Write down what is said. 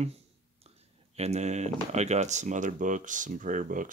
And then I got some other books, some prayer books.